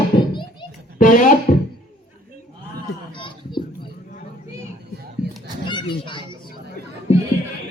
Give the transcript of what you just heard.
तळ्यात.